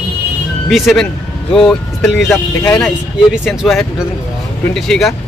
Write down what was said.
B7 जो stealing reserve दिखा है ना, ये भी चेंज हुआ है 2023 का।